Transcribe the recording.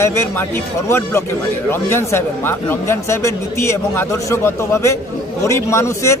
সাহেবের মাটি ফরওয়ার্ড ব্লকের মাটি, রমজান সাহেবের নীতি এবং আদর্শগতভাবে গরিব মানুষের।